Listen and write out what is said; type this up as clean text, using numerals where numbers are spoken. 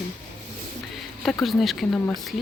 Також знижки на маслі.